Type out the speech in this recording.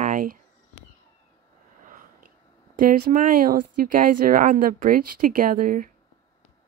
There's Miles. You guys are on the bridge together.